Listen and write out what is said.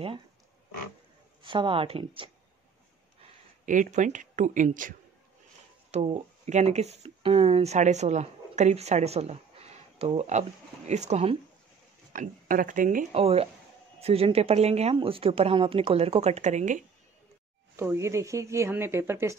है 8.25 inch, 8.2 inch, तो यानी कि 16.5, करीब 16.5। तो अब इसको हम रख देंगे और फ्यूजन पेपर लेंगे हम, उसके ऊपर हम अपने कॉलर को कट करेंगे। तो ये देखिए कि हमने पेपर पेस्ट।